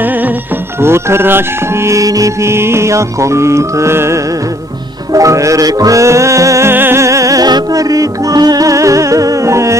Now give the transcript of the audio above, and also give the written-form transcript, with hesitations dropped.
Tu trascini via con te? Perché, perché?